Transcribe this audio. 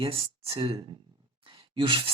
Jest już w